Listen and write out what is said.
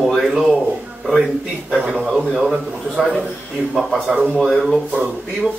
Modelo rentista que nos ha dominado durante muchos años y pasar a un modelo productivo.